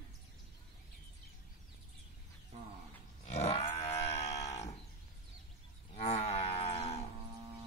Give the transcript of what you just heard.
(no speech)